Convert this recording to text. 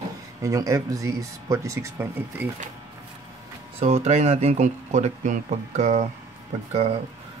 And yung FZ is 46.88. So, try natin kung correct yung pagka